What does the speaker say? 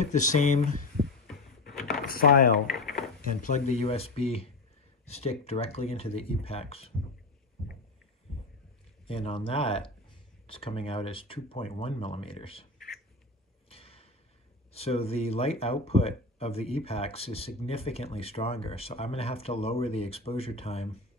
Took the same file and plugged the USB stick directly into the Epax. And on that, it's coming out as 2.1 millimeters. So the light output of the Epax is significantly stronger. So I'm going to have to lower the exposure time.